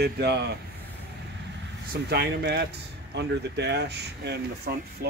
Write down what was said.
Did some Dynamat under the dash and the front floor.